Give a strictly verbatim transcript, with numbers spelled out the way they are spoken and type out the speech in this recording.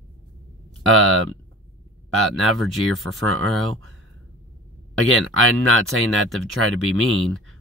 Uh, about an average year for Front Row. Again, I'm not saying that to try to be mean.